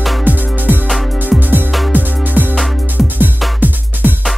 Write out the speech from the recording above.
(no speech)